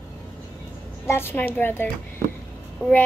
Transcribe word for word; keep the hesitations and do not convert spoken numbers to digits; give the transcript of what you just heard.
That's my brother. Red.